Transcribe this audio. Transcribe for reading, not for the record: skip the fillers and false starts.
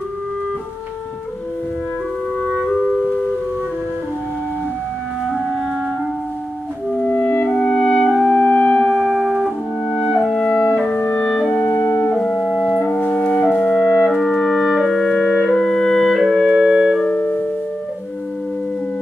(no speech)